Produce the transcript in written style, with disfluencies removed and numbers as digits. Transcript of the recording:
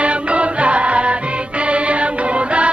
Murari Jaya.